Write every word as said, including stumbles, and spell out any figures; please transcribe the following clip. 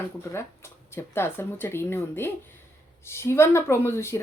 అనుకుంటురా? చెప్తా, అసలు ముచ్చట ఈయనే ఉంది. శివన్న ప్రోమో చూసిరా?